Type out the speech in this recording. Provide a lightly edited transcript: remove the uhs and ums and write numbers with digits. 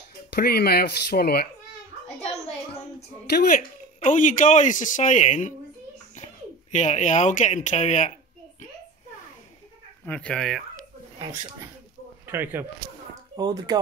Put it in your mouth, swallow it. I don't really want to. Do it. All you guys are saying. Yeah, I'll get him to, yeah. Okay, yeah. Jacob. All the guys.